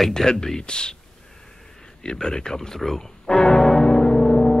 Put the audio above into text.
Deadbeats, you'd better come through.